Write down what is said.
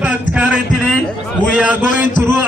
Currently, we are going through.